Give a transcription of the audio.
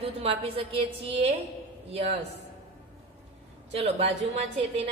દૂધ માપી શકીએ છીએ? યસ. ચલો, બાજુમાં છે તેના.